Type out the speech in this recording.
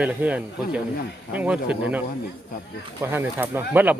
ละเฮือนพวกเขียวนี่ยังว่าขึ้นเลยเนาะ บ่ทันได้ทับอยู่ ว่าท่านได้ทับเนาะเบิดละ